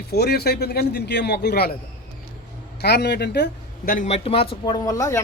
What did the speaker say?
4 years అయిపోయింది కానీ దీనికి ఏం మొగ్గలు రాలేదు. కారణం ఏంటంటే దానికి మట్టి మార్చకపోవడం వల్ల.